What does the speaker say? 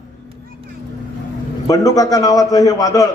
बंडू काका नावाचं हे वादळ.